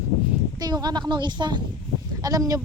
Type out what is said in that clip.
Ito yung anak nung isa. Alam nyo.